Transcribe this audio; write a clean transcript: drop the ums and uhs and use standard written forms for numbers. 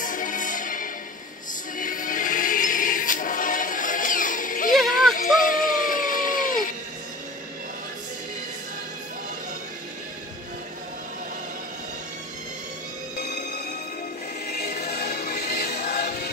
Yahoo!